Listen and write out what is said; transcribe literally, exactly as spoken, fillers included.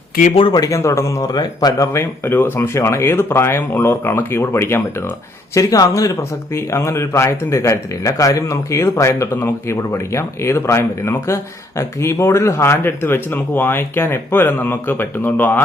Keyboard പഠിക്കാൻ തുടങ്ങുന്നവരുടെ പലരുടെയും ഒരു സംശയമാണ്, ഏത് പ്രായം ഉള്ളവർക്കാണ് കീബോർഡ് പഠിക്കാൻ പറ്റുന്നത്. ശരിക്കും അങ്ങനെ ഒരു പ്രസക്തി, അങ്ങനെ ഒരു പ്രായത്തിന്റെ കാര്യത്തിലില്ല. കാര്യം നമുക്ക് ഏത് പ്രായം തൊട്ടും നമുക്ക് കീബോർഡ് പഠിക്കാം. ഏത് പ്രായം വരെ നമുക്ക് കീബോർഡിൽ ഹാൻഡ് എടുത്ത് വെച്ച് നമുക്ക് വായിക്കാൻ എപ്പോൾ വരെ നമുക്ക് പറ്റുന്നുണ്ടോ ആ.